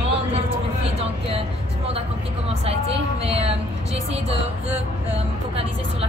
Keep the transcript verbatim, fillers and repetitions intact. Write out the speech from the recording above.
Monde, les trophies, donc euh, tout le monde a compris comment ça a été. Mais euh, j'ai essayé de refocaliser sur la